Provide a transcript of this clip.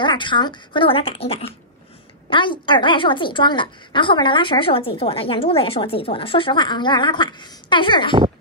有点长，回头我再改一改。然后耳朵也是我自己装的，然后后边的拉绳是我自己做的，眼珠子也是我自己做的。说实话啊，有点拉胯，但是呢。